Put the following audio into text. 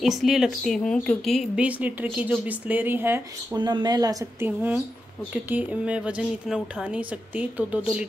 इसलिए लगती हूँ क्योंकि 20 लीटर की जो बिस्लेरी है वो ना मैं ला सकती हूँ, क्योंकि मैं वज़न इतना उठा नहीं सकती, तो 2-2 लीटर।